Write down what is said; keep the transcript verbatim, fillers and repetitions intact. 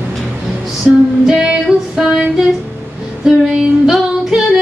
Someday we'll find it, the rainbow.